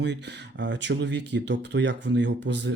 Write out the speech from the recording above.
Чоловіки, тобто як вони його.